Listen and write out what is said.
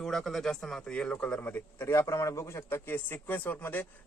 पिवळा कलर जास्त मागतात येलो कलर मध्ये. तर याप्रमाणे बघू शकता की सिक्वेन्स वर्क मध्ये.